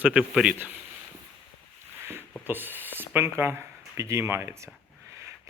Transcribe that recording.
Вперед. Тобто спинка підіймається.